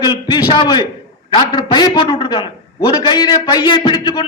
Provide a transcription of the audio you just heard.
பீஷாவை doctor by போட்டு விட்டுருக்காங்க. ஒரு கையிலே பையை பிடித்துக் கொண்டு.